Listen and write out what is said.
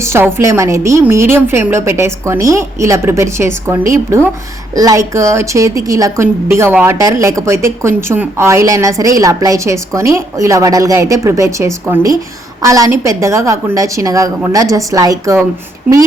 Stove flame అనేది medium ఫ్లేమ్లో పెట్టేసుకొని ఇలా ప్రిపేర్ చేసుకోండి. ఇప్పుడు లైక్ చేతికి ఇలా కొద్దిగా వాటర్ లేకపోతే కొంచెం ఆయిల్ అయినా సరే ఇలా అప్లై చేసుకొని ఇలా వడలుగా అయితే ప్రిపేర్ చేసుకోండి. అలాని పెద్దగా కాకుండా చిన్నగా కాకుండా జస్ట్ లైక్.